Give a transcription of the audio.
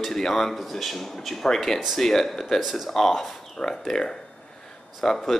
To the on position, but you probably can't see it, but that says off right there. So I put